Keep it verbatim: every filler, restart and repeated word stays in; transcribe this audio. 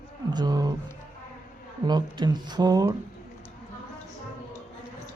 যোগ log ten four.